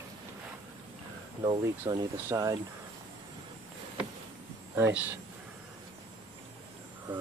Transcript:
No leaks on either side. Nice.